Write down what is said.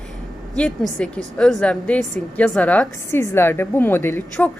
78 Özlem Desing yazarak sizler de bu modeli çok